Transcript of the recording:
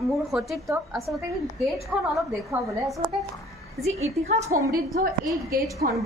মোৰ সতীৰ্থক আচলতে এই গেটখন অলপ দেখুৱাবলৈ। আচলতে যি ইতিহাস সমৃদ্ধ এই গেটখন।